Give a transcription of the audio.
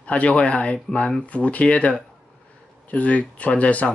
它就会还蛮服帖的，就是穿在上。